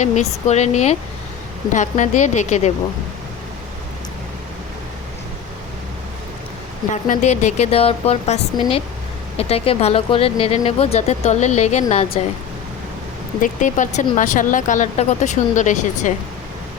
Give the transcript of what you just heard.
Mix করে নিয়ে ঢাকনা দিয়ে ঢেকে দেব। ঢাকনা দিয়ে ঢেকে দেওয়ার পর 5 মিনিট এটাকে ভালো করে নেড়ে নেব যাতে তলে লেগে না যায়। দেখতেই পাচ্ছেন মাশাআল্লাহ কালারটা কত সুন্দর এসেছে।